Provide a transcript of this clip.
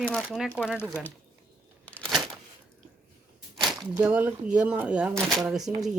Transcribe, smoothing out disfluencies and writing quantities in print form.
মাছ এক কোনা ঢুকান। দেওয়ালে ইয়ে মশলা গেছি।